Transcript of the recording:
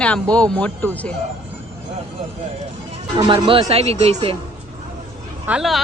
આમ બહુ મોટું છે. અમાર બસ આવી ગઈ છે. હાલો.